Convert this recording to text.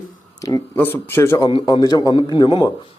Nasıl şey anlayacağım bilmiyorum ama.